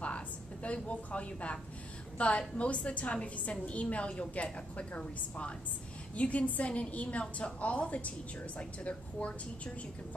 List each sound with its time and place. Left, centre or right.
0.8 s a woman's voice: left